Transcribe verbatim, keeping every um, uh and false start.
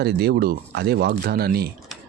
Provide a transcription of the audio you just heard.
దేవుడు అదే వాగ్దానాన్ని.